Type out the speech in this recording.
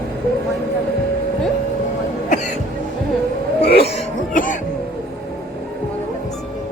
হুম।